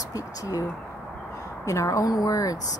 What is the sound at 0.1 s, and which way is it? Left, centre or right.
Speech, left.